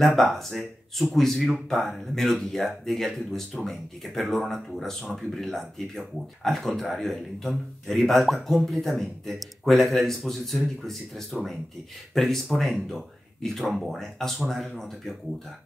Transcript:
La base su cui sviluppare la melodia degli altri due strumenti, che per loro natura sono più brillanti e più acuti. Al contrario, Ellington ribalta completamente quella che è la disposizione di questi tre strumenti, predisponendo il trombone a suonare la nota più acuta.